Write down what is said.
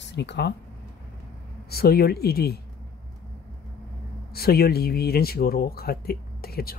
있으니까 서열 1위, 서열 2위 이런 식으로 되겠죠.